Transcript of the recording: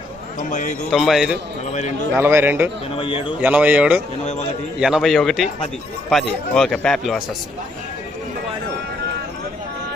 95. 95. 42. 42. 87. 87. 81. 81. 10. 10. Okay, Pyapili vases.